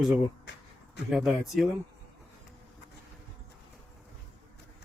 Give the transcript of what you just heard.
Кузову виглядає цілим.